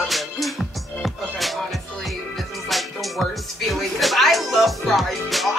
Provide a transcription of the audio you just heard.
Okay, honestly, this is like the worst feeling because I love fries, y'all.